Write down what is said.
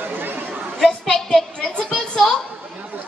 Respected Principal Sir,